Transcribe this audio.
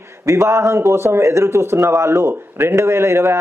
వివాహం కోసం ఎదురు చూస్తున్న వాళ్ళు 2026.